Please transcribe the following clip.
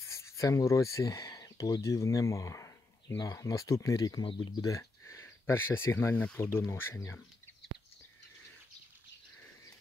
В цьому році плодів нема. На наступний рік, мабуть, буде перше сигнальне плодоношення.